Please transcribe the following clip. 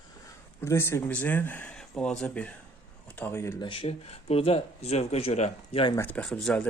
Burada isə evimizin balaca bir otağı yerləşir. Burada zövqə görə yay mətbəxi düzəldə.